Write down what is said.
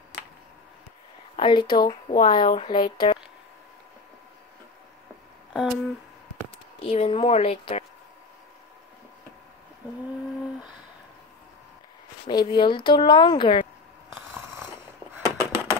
A little while later. Even more later. Maybe a little longer.